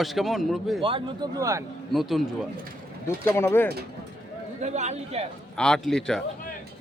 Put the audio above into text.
বয়স কেমন মুরব্বী? নতুন জোয়ান। নতুন জোয়ান। দুধ কেমন হবে? 8 লিটার। 8 লিটার।